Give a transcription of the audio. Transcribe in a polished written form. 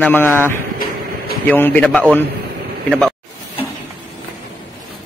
Na mga yung binabaon.